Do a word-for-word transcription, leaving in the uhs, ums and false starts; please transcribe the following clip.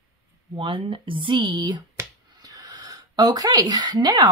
one Z. Okay, now